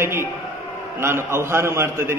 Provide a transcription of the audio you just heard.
ನಾನು ಆಹ್ವಾನ ಮಾಡ್ತಾ ಇದ್ದೇನೆ.